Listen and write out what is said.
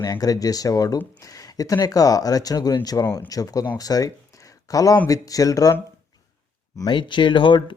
Encourage చేసేవాడు. ఇతని యొక్క రచన గురించి మనం చెప్పుకుందాం ఒకసారి. Kalam with Children, My Childhood.